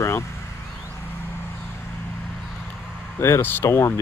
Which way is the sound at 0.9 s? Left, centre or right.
Left.